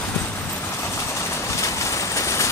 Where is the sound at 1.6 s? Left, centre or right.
Left.